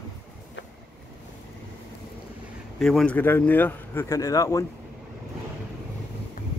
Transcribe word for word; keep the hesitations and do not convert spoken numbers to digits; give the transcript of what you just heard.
The ones go down there, hook into that one.